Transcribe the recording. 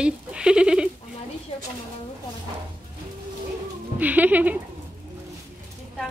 Amarillo como la gusta la.